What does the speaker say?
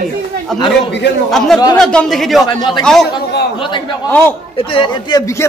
আপোনাৰ পুৰা দম দেখি দিয়ক। আহক, আহক। এতিয়া বিশেষ।